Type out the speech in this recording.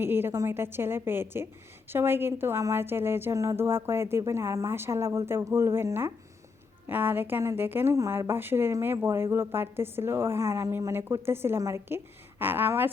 এইরকম একটা ছেলে পেয়েছি। সবাই কিন্তু আমার ছেলের জন্য দোয়া করে দিবেন আর মাশাআল্লাহ বলতে ভুলবেন না। আর এখানে দেখেন আমার বাসুরের মেয়ে বড়িগুলো পারতেছিল, আর আমি মানে করতেছিলাম আর কি। আর আমার